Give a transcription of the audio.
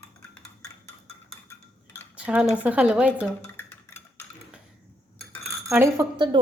छान असं हलवायचं आणि फक्त.